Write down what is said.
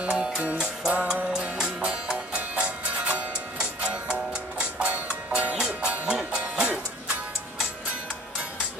Can fight.